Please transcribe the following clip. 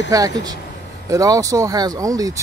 Package. It also has only